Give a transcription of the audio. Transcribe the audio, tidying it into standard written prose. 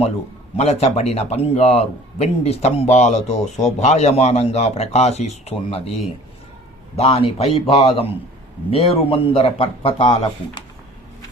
మలచబడిన బంగారు వెండి స్తంభాలతో శోభాయమానంగా ప్రకాశిస్తున్నది. దాని పైభాగం మేరుమందర పర్వతాలకు.